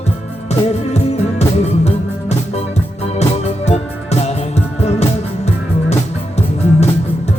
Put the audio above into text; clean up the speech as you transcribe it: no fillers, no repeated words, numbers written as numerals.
때를 때우는 나는 떠나고.